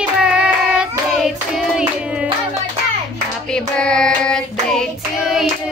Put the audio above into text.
Birthday to you. Happy birthday to you.